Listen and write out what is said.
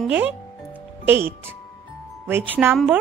8. Which number?